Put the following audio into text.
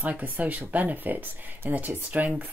Psychosocial benefits in that it strengthens.